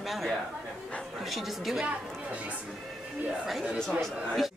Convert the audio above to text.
Matter. You should just do it. Right?